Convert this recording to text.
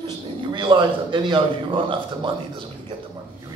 You realize that anyhow, if you run after money, it doesn't mean you get the money. You